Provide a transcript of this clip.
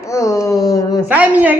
Oh, Sai minha.